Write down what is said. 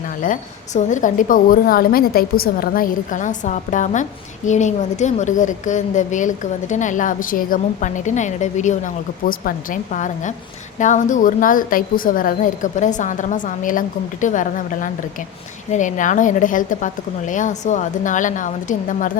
So வந்துட்டு கண்டிப்பாக ஒரு நாளுமே இந்த தைப்பூசம் விரதம் இருக்கலாம். சாப்பிடாம ஈவினிங் வந்துட்டு முருகருக்கு இந்த வேலுக்கு வந்துட்டு நான் எல்லா அபிஷேகமும் பண்ணிவிட்டு நான் என்னோடய வீடியோ நான் உங்களுக்கு போஸ்ட் பண்ணுறேன், பாருங்கள். நான் வந்து ஒரு நாள் தைப்பூசம் விரதம் தான் இருக்க போகிறேன். சாயந்தரமாக சாமியெல்லாம் கும்பிட்டுட்டு விரதம் விடலான்னு இருக்கேன். ஏன்னா நானும் என்னோடய ஹெல்த்தை பார்த்துக்கணும் இல்லையா? ஸோ அதனால நான் வந்துட்டு இந்த மாதிரி தான்.